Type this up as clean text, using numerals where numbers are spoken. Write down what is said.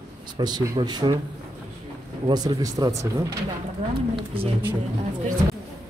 Спасибо большое. У вас регистрация, да? Да, на главном мероприятии. Замечательно.